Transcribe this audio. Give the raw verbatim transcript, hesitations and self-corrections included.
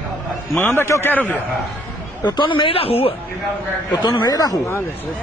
Manda que eu quero ver. Eu tô no meio da rua. Eu tô no meio da rua.